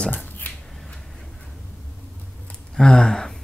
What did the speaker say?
Ah.